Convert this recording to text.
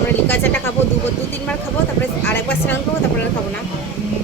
আমরা লিকার চাটা খাবো, দু তিনবার খাবো, তারপরে আর একবার স্নান করবো, তারপরে আর খাবো না।